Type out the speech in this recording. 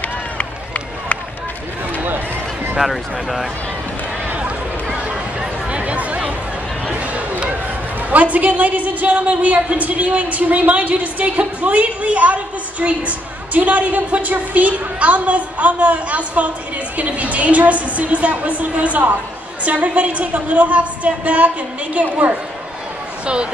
Battery's gonna die. I guess so. Once again, ladies and gentlemen, we are continuing to remind you to stay completely out of the street. Do not even put your feet on the asphalt. It is going to be dangerous as soon as that whistle goes off. So everybody take a little half step back and make it work. So.